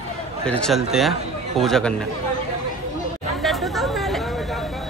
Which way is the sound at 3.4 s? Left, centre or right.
Centre.